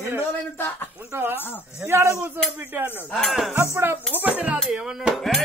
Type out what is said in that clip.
ఉంటావా? ఎడ కూర్చో బిడ్డ అన్నాడు. అప్పుడు ఆ భూపతి రాజు ఏమన్నాడు?